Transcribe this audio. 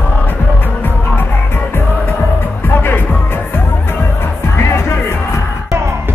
Ok. Bien chévere.